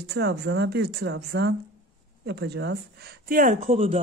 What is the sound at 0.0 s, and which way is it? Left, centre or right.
Speech, right.